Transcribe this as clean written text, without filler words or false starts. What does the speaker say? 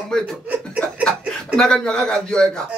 Mwĩto. Na kanywa kakathioeka.